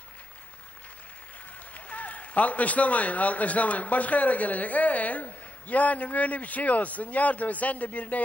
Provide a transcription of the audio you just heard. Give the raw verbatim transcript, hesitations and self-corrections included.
Alkışlamayın, alkışlamayın. Başka yere gelecek. Ee? Yani böyle bir şey olsun. Yardım sen de birine.